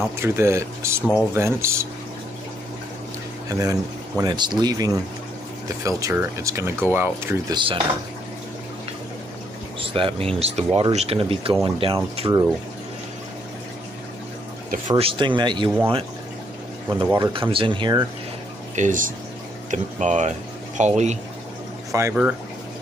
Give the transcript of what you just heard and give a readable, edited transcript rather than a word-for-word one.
Out through the small vents, and then when it's leaving the filter, it's going to go out through the center. So that means the water is going to be going down through. The first thing that you want when the water comes in here is the poly fiber.